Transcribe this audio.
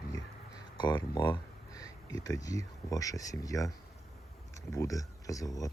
Корма, і тоді ваша сім'я буде розвиватися.